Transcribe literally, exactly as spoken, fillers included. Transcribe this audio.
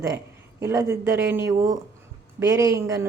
ಇಲ್ಲದಿದ್ದರೆ ನೀವು ಬೇರೆ ಇಂಗನ್ನು.